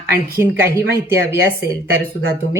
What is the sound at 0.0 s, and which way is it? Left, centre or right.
Speech, right.